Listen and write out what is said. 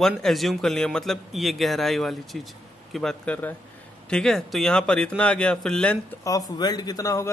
1 assume कर लिया, मतलब ये गहराई वाली चीज की बात कर रहा है, ठीक है। तो यहाँ पर इतना आ गया। फिर length of weld कितना होगा?